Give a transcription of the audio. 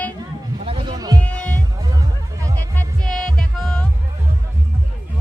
দেখাচ্ছে দেখো।